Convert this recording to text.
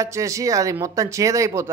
వచ్చేసి అది మొత్తం చేదైపోతుంది.